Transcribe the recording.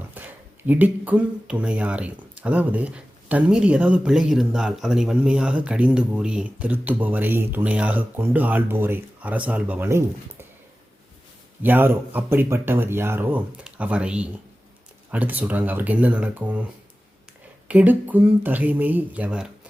இடிக்கும் துணையாரை, அதாவது தன் மீது ஏதாவது பிழை இருந்தால் அதனை வன்மையாக கடிந்து கூறி திருத்துபவரை துணையாக கொண்டு ஆள்போரை, அரசாள்பவனை யாரோ, அப்படிப்பட்டவர் யாரோ அவரை. அடுத்து சொல்கிறாங்க, அவருக்கு என்ன நடக்கும்? கெடுக்கும் தகைமை எவர்.